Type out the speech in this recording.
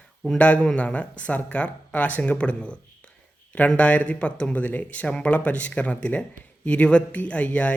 ഉണ്ടാകുമെന്നാണ് സർക്കാർ ആശങ്കപ്പെടുന്നത്. 2019-ലെ ശമ്പള പരിഷ്കരണത്തിൽ 25,000.